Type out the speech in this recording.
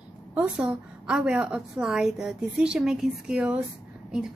Also, I will apply the decision-making skills,